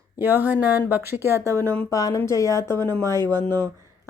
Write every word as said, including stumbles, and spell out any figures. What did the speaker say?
യോഹന്നാൻ ഭക്ഷിക്കാത്തവനും പാനം ചെയ്യാത്തവനുമായി വന്നു.